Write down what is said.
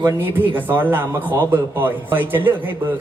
วันนี้พี่กับสอนรามมาขอเบอร์ปอยปอยจะเลือกให้เบอร์